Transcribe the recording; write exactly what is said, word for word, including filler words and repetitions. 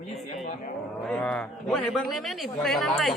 อ๋อ ว่าให้เบิ่งได้ไหมนี่ผู้ใดนั่งไล่